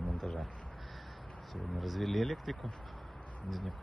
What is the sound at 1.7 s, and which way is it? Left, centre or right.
Speech, centre.